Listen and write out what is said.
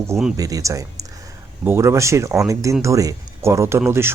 গুণ বেড়ে যায়। বগুড়াবাসীর অনেক দিন ধরে করতোয়া নদীর।